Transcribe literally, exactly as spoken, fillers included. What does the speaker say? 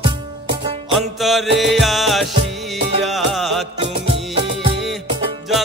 অন্তরে আসিয়া তুমি।